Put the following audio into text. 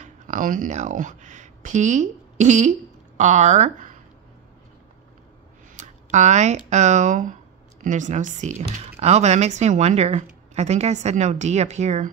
Oh no. P-E-R-I-O, and there's no C. Oh, but that makes me wonder. I think I said no D up here.